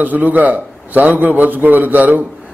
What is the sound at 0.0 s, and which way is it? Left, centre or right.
A man's voice, right.